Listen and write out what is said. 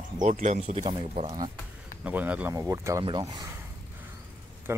போட்டில் வந்து சுற்றி காமிக்க போகிறாங்க. இன்னும் கொஞ்சம் நேரத்தில் நம்ம போட் கிளம்பிடும்.